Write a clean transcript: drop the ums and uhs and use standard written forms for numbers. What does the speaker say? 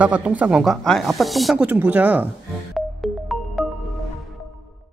아빠가 똥 싼 건가? 아, 아빠 똥 싼 거 좀 보자.